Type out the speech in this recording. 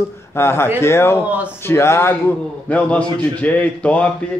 A Raquel, nosso, Thiago, né, o nosso DJ top.